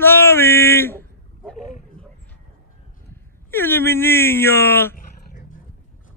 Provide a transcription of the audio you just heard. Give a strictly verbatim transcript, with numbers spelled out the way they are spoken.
Lovi. ¿Quién es mi niño?